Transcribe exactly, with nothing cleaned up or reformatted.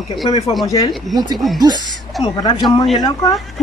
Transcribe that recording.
Premye fwa manje l? Li gon ti gou dous. Kouman pa tap janm manje l ankò?